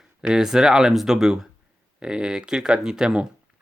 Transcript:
Z Realem zdobył kilka dni temu.